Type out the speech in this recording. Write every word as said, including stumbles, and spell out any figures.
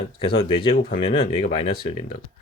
그래서 네 제곱하면은 여기가 마이너스 일 된다고.